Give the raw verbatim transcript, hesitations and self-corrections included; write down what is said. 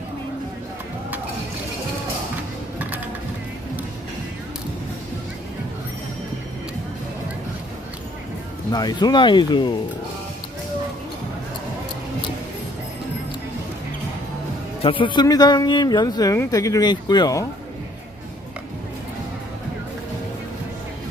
Nice, nice. 자, 좋습니다, 형님. 연승 대기 중에 있고요.